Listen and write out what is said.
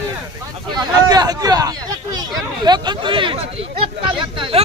11, 11, 31.